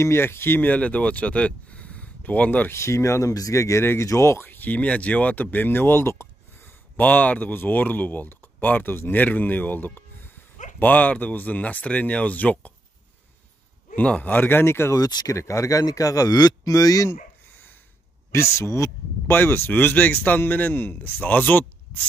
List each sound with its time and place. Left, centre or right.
0.0 s speech: left
0.7 s speech: left
2.7 s speech: left
4.5 s speech: left
7.0 s speech: left
10.8 s speech: left
13.9 s speech: left
15.0 s a man's voice: left
18.3 s speech: left